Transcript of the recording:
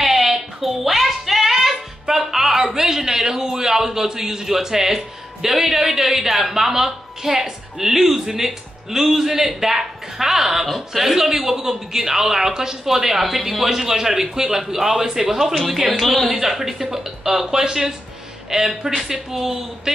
Questions from our originator, who we always go to use to do a test. www.mamacatslosingit.com. Okay. So that's gonna be what we're gonna be getting all our questions for. They are 50 questions. We're gonna try to be quick, like we always say, but hopefully we can be quick. These are pretty simple questions and pretty simple things.